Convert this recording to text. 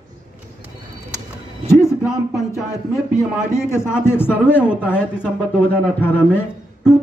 जिस ग्राम पंचायत में पीएमआरडीए के साथ एक सर्वे होता है दिसंबर 2018 में,